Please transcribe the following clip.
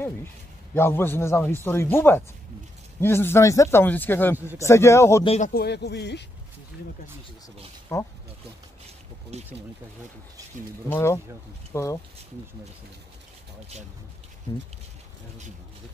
Víš? Já vůbec neznám historii vůbec. Nikdy jsem se na nic neptal, vždycky jako jsem seděl hodnej takový, jako víš. Myslím, že má každý něco za sebou. No. Jako Popovice, Monika, že jo, to všichni No jo, to jo. Všichni něco mají za sebou. Ale tak, že? Je hrozný, no.